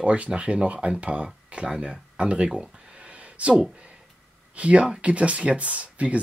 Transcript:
Euch nachher noch ein paar kleine Anregungen. So, hier gibt es jetzt, wie gesagt,